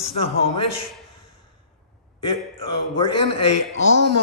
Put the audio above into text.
Snohomish. We're in a almost